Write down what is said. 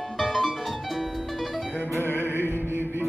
Yemeğini.